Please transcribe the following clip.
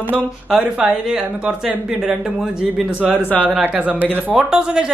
ഒന്നും ആ ഒരു ഫയല് കുറച്ച് MB ഉണ്ട്, 2-3 GB ഉണ്ട്. സോ ആ ഒരു സാധനം ആക്കാൻ സമ്മതിക്കില്ല. ഫോട്ടോസൊക്കെ.